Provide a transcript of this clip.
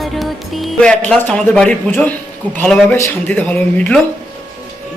তো at last আমাদের বাড়ির পুজো খুব ভালোভাবে শান্তিতে ভালোভাবে মিটলো।